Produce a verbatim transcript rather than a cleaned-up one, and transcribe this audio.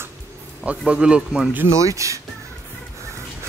Olha que bagulho louco, mano. De noite.